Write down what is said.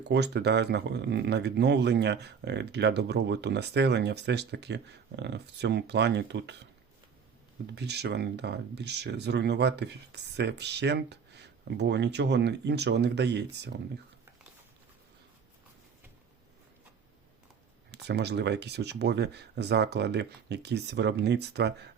Кошти, да, на відновлення для добробуту населення, все ж таки в цьому плані тут більше вони, да, більше зруйнувати все вщент, бо нічого іншого не вдається у них. Це, можливо, якісь учбові заклади, якісь виробництва.